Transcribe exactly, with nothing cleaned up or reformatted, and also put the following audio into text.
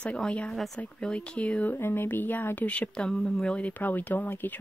It's like, oh yeah, that's like really cute, and maybe, yeah, I do ship them, and really they probably don't like each